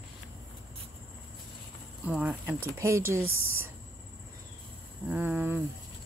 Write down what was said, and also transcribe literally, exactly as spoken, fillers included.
More empty pages. Um,